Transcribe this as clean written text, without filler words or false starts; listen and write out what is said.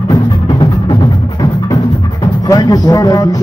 Thank you so much.